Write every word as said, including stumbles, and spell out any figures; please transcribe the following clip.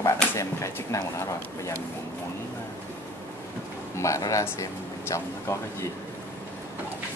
Bạn đã xem cái chức năng của nó rồi, bây giờ mình muốn, muốn mở nó ra xem bên trong nó có cái gì.